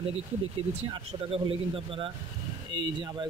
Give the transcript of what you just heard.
একটু দেখিয়ে দিচ্ছি। 800 টাকা হলে কিন্তু আপনারা এই যে আবায়া।